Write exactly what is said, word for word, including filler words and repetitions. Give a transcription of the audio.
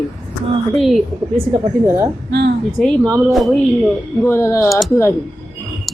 అంటే ఈ ఒక ప్లేస్ ఇట్లా పట్టింది కదా, ఈ చెయ్యి మామూలుగా పోయి ఇంకో ఇంకో అటు తాకింది.